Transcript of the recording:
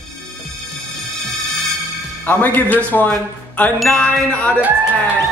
I'm going to give this one a 9 out of 10.